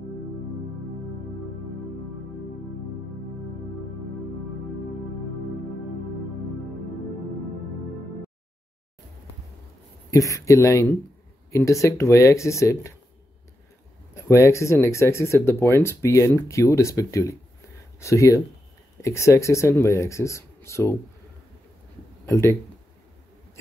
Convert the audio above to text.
If a line intersect y-axis and x-axis at the points P and Q respectively. So here x-axis and y-axis. So I'll take